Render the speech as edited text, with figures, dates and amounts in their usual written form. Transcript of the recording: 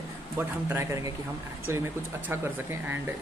But हम try करेंगे कि हम एक्चुअली में कुछ अच्छा कर सकें। एंड।